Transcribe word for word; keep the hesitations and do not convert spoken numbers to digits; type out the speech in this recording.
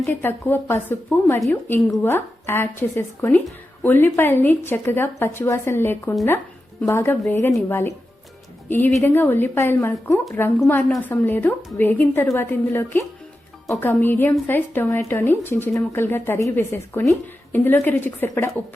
అంటే తక్కువ పసుపు మరియు ఇంగువ యాడ్ చేసేసుకొని ఉల్లిపాయల్ని చక్కగా పచ్చివాసన లేకుండా బాగా వేగనివ్వాలి. ఈ విధంగా ఉల్లిపాయలు మనకు రంగు మారిన అవసరం లేదు. వేగిన తరువాత ఇందులోకి ఒక మీడియం సైజ్ టొమాటోని చిన్న చిన్న ముక్కలుగా తరిగి వేసేసుకుని ఇందులోకి రుచికి సరిపడా ఉప్పు.